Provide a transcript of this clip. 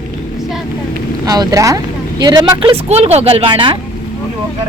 ಹೌದ್ರಾ? ಇವ್ರ ಮಕ್ಳು ಸ್ಕೂಲ್ಗೆ ಹೋಗಲ್ವಾ ಅಣ್ಣ?